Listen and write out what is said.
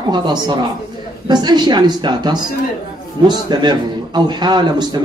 وهذا صرع. بس إيش يعني status؟ مستمر أو حالة مستمرة.